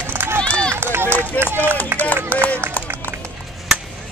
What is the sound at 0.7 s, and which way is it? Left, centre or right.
Run, right.